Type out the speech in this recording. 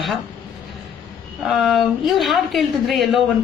ಇವ್ರು ಹಾಡು ಕೇಳ್ತಿದ್ರೆ ಎಲ್ಲೋ ಒಂದ್.